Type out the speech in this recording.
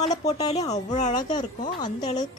மாலை போட்டாலே அவ்வளோ அழகாக இருக்கும். அந்த அளவுக்கு.